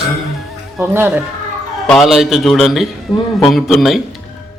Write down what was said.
పొంగాలి. పాలు అయితే చూడండి పొంగుతున్నాయి.